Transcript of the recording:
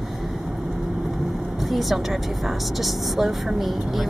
Please don't drive too fast. Just slow for me.